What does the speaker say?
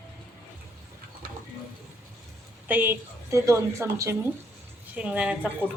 तर 1 ते 2 चमचे मी शेंगदाण्याचा कूट.